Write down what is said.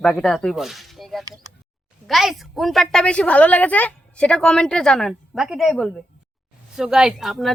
বাকিটা তুই বল। ঠিক আছে গাইস, কোন পার্টটা বেশি ভালো লেগেছে সেটা কমেন্টে জানান, বাকিটাই বলবে। সো গাইস, আপনার।